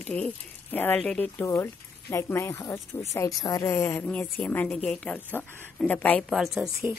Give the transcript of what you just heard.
I already told, like my house, two sides are having a same, and the gate also, and the pipe also. See.